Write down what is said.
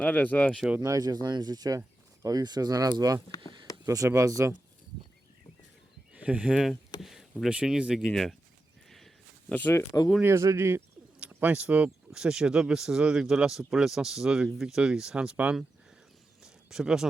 Ale zaraz się odnajdzie, znając życie. O, już się znalazła. Proszę bardzo. Hehe. W lesie nic nie ginie. Znaczy, ogólnie jeżeli Państwo chcecie dobry scyzoryk do lasu, polecam scyzoryk Victorinox Huntsman. Przepraszam.